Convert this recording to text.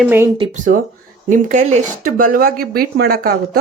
Main tips, ನಿಮ್ಮ ಕೈಲಿ ಎಷ್ಟು ಬಲವಾಗಿ ಬೀಟ್ ಮಾಡೋಕ್ಕಾಗುತ್ತೋ.